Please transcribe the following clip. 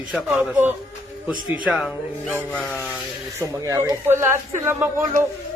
Para sa hustisya ang inyong gustong mangyari. Opo, lahat sila makulong.